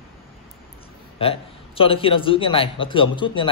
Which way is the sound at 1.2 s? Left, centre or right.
Centre.